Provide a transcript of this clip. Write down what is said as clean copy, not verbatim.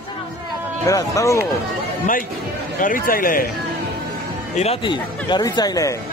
Beraz, badugu, Mike, garbitzaile. Irati, garbitzaile.